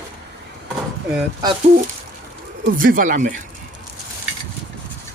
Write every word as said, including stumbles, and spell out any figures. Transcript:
E, A tu wywalamy.